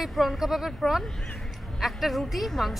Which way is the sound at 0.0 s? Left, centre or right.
Centre.